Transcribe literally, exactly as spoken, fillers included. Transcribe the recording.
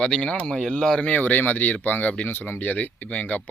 பார்த்தீங்கன்னா நம்ம எல்லாருமே ஒரே மாதிரி இருப்பாங்க அப்படின்னு சொல்ல முடியாது. இப்போ எங்கள் அப்பா.